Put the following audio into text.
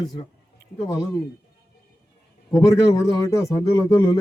తెలిసిన ఇంకా వాళ్ళది ఉంది. కొబ్బరికాయ కొడదామంటే ఆ సందులంతా.